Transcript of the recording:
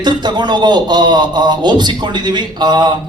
ಎತ್ತರಕ್ಕೆ ತಗೊಂಡು ಹೋಗೋ ಹೋಪ್ಸ್ ಇಟ್ಕೊಂಡಿದೀವಿ.